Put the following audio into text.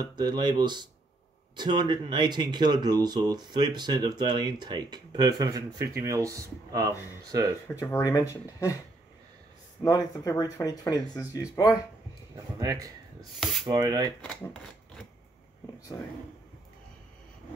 The label's 218 kilojoules or 3% of daily intake per 550 mils serve. Which I've already mentioned. 19th of February 2020, this is used by. Up on neck. This is the expiry date. So.